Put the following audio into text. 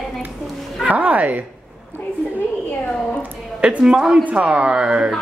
Hi. Nice to meet you. It's Mommy Tard.